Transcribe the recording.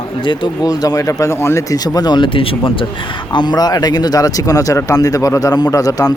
যেহেতু গোল জামা, এটা প্রায় অনলি 350, অনলি 350। আমরা এটা কিন্তু যারা চিকন আছে এরা টান দিতে পারো, যারা মোটা আছে টান।